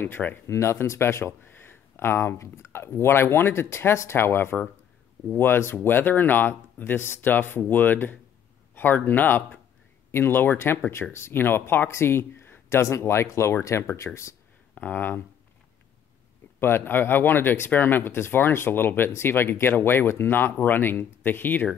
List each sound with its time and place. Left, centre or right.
0.5 s speech: left
10.9 s speech: left
14.8 s speech: left
16.5 s speech: left